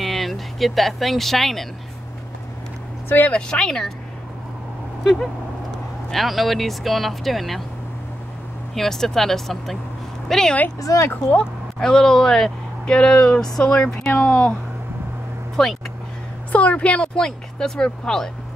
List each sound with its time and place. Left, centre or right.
0.0 s speech: centre
3.3 s speech: centre
6.0 s speech: centre
8.7 s a woman's voice: centre
10.8 s speech: left
11.2 s speech: centre
11.9 s speech: centre
14.1 s speech: left
15.6 s speech: centre
16.5 s speech: left